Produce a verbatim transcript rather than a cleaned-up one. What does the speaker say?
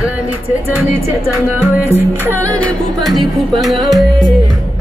Ndithetha ndithetha ngawe, hlala ndiphupha ndiphupha ngawe.